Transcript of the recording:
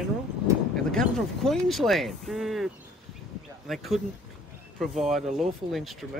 And the Governor of Queensland. And they couldn't provide a lawful instrument.